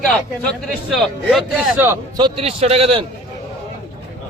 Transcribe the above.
3600, 3600, 3600 টাকা দেন।